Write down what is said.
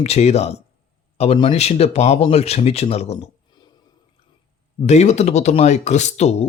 ചെയ്താൽ അവൻ മനുഷ്യന്റെ പാപങ്ങൾ ക്ഷമിച്ചു നൽകുന്നു. ദൈവത്തിന്റെ പുത്രനായ ക്രിസ്തു.